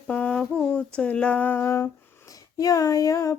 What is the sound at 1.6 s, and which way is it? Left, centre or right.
Humming, left.